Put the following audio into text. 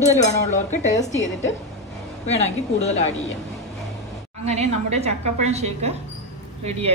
കൂടുതൽ വേണമുള്ളവർക്ക് ടേസ്റ്റ് ചെയ്തിട്ട് വേണമെങ്കിൽ കൂടുതൽ ആഡ് ചെയ്യാം. അങ്ങനെ നമ്മുടെ ചക്കപ്പഴം ഷേക്ക് റെഡിയായി.